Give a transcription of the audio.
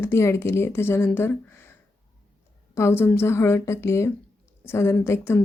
ती ॲड केली आहे. त्याच्यानंतर पाव चमचा हळद टाकली आहे, साधारणतः 1 चमचा.